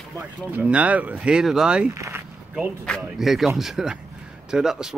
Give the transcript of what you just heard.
For much longer. No, here today. Gone today. Yeah, gone today. Turned up this